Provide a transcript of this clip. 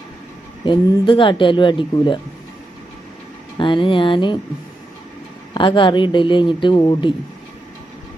എന്ത് കാട്ടിയാലും അടിക്കൂല. അങ്ങനെ ഞാൻ ആ കറി ഇടൽ കഴിഞ്ഞിട്ട് ഓടി.